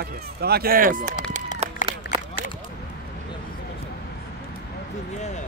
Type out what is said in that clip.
Tak jest. Tak jest! Ty nie.